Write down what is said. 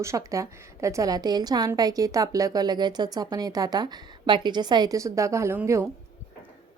शकता. तर चला, तेल छानपैकी तापलं का लगेचच आपण इथं आता बाकीचे साहित्यसुद्धा घालून घेऊ.